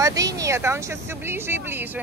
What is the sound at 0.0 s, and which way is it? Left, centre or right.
Speech, centre.